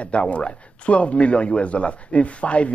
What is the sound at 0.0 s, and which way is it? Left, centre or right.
A man's voice, left.